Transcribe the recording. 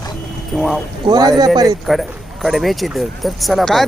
किंवा कोण आहेत वाळलेले व्यापारी? कडब्याचे दर. तर चला काय?